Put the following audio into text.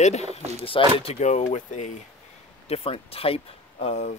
We decided to go with a different type of